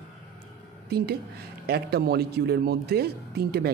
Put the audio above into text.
তিনটে। একটা মলিকিউলের মধ্যে তিনটে।